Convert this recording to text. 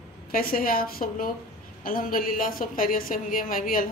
कैसे हैं आप सब लोग? अल्हम्दुलिल्लाह सब खैरियत से होंगे। मैं भी।